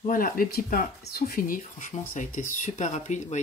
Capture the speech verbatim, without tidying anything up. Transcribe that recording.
Voilà, mes petits pains sont finis. Franchement, ça a été super rapide. Vous voyez.